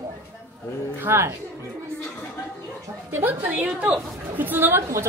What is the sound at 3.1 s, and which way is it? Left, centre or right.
A woman's voice, right.